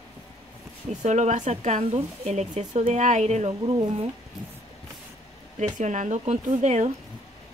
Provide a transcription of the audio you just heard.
Y solo vas sacando el exceso de aire, los grumos, presionando con tus dedos.